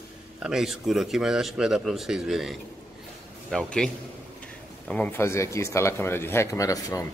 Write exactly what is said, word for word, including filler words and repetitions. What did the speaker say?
Tá meio escuro aqui, mas acho que vai dar pra vocês verem aí. Tá ok? Então vamos fazer aqui, instalar a câmera de ré, câmera frontal.